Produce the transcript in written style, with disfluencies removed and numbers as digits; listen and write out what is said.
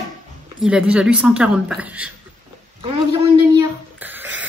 Il a déjà lu 140 pages. En environ une demi-heure.